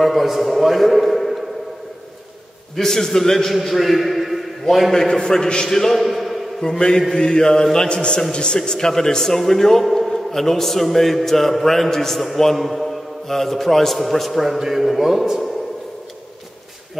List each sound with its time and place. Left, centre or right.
0.0 s a man's voice: centre
2.7 s a man's voice: centre
3.5 s a man's voice: centre
4.9 s a man's voice: centre
6.6 s a man's voice: centre
7.2 s mantra: centre
7.6 s a man's voice: centre